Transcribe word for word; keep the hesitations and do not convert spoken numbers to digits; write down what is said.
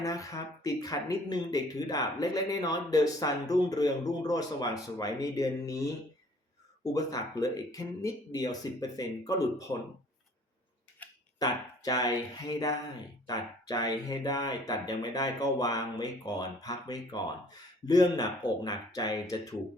นะครับ ติดขัดนิดนึงเด็กถือดาบเล็กๆน้อยๆ The Sun รุ่งเรืองรุ่งโรจน์สว่างไสวัยในเดือนนี้ อุปสรรคเหลืออีกแค่นิดเดียว สิบเปอร์เซ็นต์ก็หลุดพ้น ตัดใจให้ได้ ตัดใจให้ได้ ตัดยังไม่ได้ก็วางไว้ก่อน พักไว้ก่อน เรื่องหนักอกหนักใจจะถูก